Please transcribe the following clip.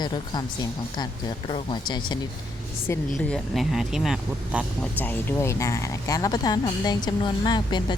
ลดความเสี่ยงของการเกิดโรคหัวใจชนิดเส้นเลือดนะคะที่มาอุดตัดหัวใจด้วยนะการรับประทานหอมแดงจำนวนมากเป็นประ